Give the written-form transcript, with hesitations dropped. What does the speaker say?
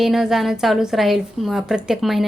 येणं जाणं चालूच राहील प्रत्येक महिन्यात.